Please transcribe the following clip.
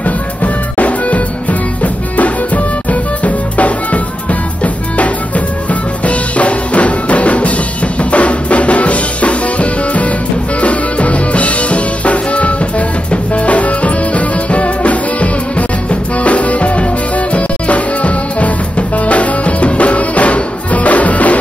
(no speech)